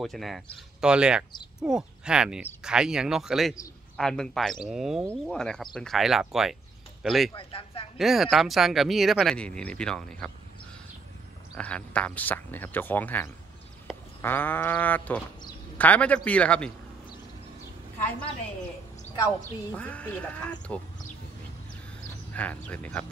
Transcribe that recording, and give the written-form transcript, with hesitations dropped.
ภชนา ตอนแรก โอ้ ฮ้านนี่ขายอิหยังเนาะ ก็เลยอ่านเบิ่งป้าย โอ้ นะครับ เพิ่นขายลาบก้อย ก็เลย ก้อยตามสั่ง เออ ตามสั่งก็มีเด้อพะนะ นี่พี่น้องนี่ครับ อาหารตามสั่งนี่ครับ เจ้าของฮ้าน ป๊าดโธ่ ขายมาจักปีแล้วครับนี่ ขายมาได้ 9 ปี 10 ปีแล้วค่ะ ป๊าดโธ่ ครับ นี่ ฮ้านเพิ่นนี่ครับ